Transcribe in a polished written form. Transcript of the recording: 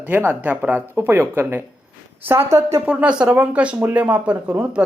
अध्ययन अध्यापनात उपयोग करणे. सातत्यपूर्ण सर्वंकष मूल्यमापन करून.